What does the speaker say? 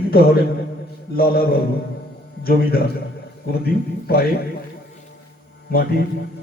হলেন লালাবাবু জমিদার, কোনোদিন পায়ে মাটি।